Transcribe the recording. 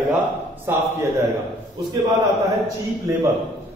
साफ किया जाएगा। उसके बाद आता है चीप लेबर।